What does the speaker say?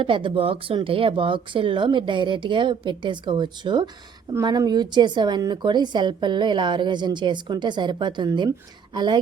పెద్ద బాక్స్ ఉంటాయి. ఆ బాక్సుల్లో మీరు డైరెక్ట్గా పెట్టేసుకోవచ్చు. మనం యూజ్ చేసేవన్నీ కూడా ఈ సెల్ఫ్ల్లో ఇలా ఆర్గనైజేషన్ చేసుకుంటే సరిపోతుంది. అలాగే.